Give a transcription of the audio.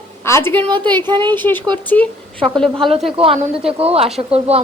আজকের মতো এখানেই শেষ করছি। সকলে ভালো থেকো, আনন্দে থেকো। আশা করবো।